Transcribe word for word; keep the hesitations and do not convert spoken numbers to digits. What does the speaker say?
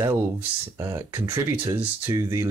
Themselves uh, contributors to the.